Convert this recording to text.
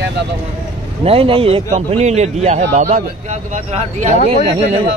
नहीं नहीं, एक कंपनी ने दिया है बाबा। अरे नहीं नहीं।